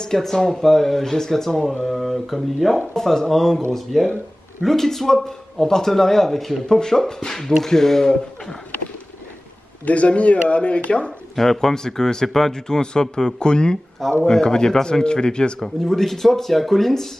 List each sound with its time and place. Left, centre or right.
0.0 s speech: centre
2.9 s speech: centre
9.8 s speech: left
11.3 s speech: centre
15.6 s speech: centre